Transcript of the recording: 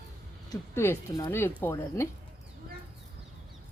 చుట్టూ వేస్తున్నాను ఎగ్ పౌడర్ని.